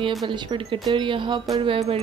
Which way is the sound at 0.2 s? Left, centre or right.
Centre.